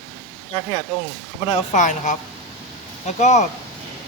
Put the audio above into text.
การขยายตัวของคาร์บอนไดออกไซด์นะครับ แล้วก็